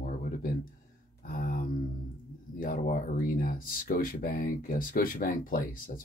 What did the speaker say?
It would have been the Ottawa Arena, Scotiabank Place. That's